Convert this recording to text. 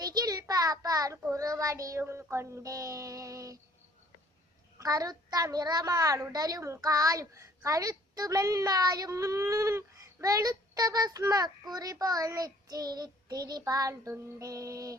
അരികിൽ പാപ്പാൻ കുറുവടിയും കൊണ്ടേ. കറുത്ത നിറമാണുടലും കാലും കഴുത്തുമെന്നാലും വെളുത്ത ഭസ്മക്കുറി പോൽ നെറ്റിയിലിത്തിരി പാണ്ടുണ്ടേ.